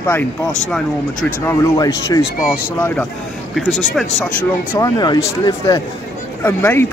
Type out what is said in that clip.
Spain, Barcelona or Madrid, and I will always choose Barcelona because I spent such a long time there. I used to live there, and maybe